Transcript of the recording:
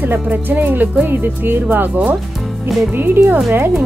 சில பிரச்சனைகளுக்கும் இது தீர்வாகும். இந்த வீடியோவை